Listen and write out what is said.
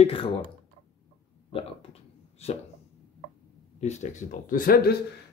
Dikker geworden. De output. Zo. Dit is de bot. Dus.